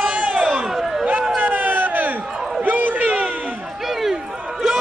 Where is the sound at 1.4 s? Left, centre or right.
Right.